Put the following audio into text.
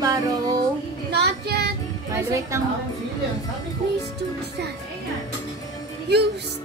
Baro. Not yet. Wait lang. Please don't stop. You.